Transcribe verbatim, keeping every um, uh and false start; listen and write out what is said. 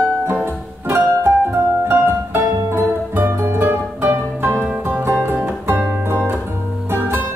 (no speech)